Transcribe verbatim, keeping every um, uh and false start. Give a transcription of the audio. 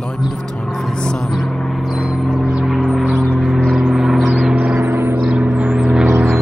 Alignment of time for the sun.